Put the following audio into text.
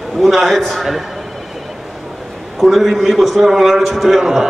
ऊन आहेच. कोणीतरी मी बसलो, मला छत्री आणू का?